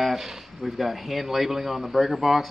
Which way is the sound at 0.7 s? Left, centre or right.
Centre.